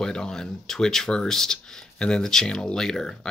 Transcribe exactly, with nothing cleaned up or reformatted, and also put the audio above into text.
Put on Twitch first and then the channel later.